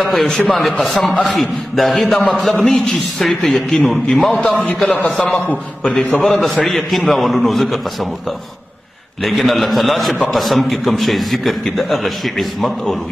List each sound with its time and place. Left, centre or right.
0.0 s a man's voice: centre
4.8 s a man's voice: left
6.2 s a man's voice: centre
9.2 s a man's voice: centre